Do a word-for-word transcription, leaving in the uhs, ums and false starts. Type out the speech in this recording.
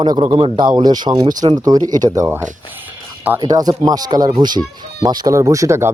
অনেক রকমের ডাউলের সংমিশ্রণ তৈরি, এটা দেওয়া হয়। আর এটা আছে মাসকালার ভুসি। মাসকালার ভুসিটা।